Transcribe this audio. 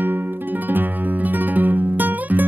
(no speech)